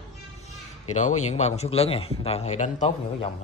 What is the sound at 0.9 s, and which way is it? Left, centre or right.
A man's voice, left.